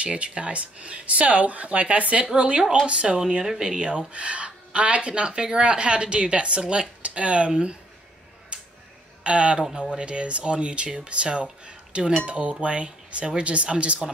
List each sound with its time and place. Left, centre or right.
0.0 s speech: right
3.2 s speech: centre; by 7.7 s right
8.5 s a sound: right
9.2 s speech: right